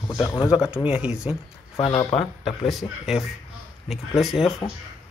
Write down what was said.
Unaweza kutumia hizi. Mfano hapa nita press F. Nikipress F.